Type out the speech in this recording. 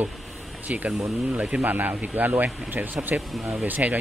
Chị cần muốn lấy phiên bản nào thì cứ alo em sẽ sắp xếp về xe cho anh.